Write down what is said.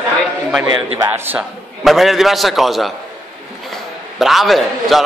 In maniera diversa. Ma in maniera diversa cosa? Brave! Cioè,